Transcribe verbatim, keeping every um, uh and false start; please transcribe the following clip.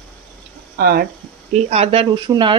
আর এই আদা রসুন আর।